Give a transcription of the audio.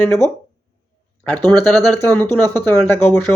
নেব। আর তোমরা যারা যারা চ্যানেল নতুন আসো, চ্যানেলটাকে অবশ্যই।